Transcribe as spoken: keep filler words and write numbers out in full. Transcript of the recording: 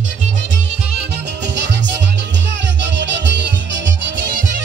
Hasta Linares, Nuevo León.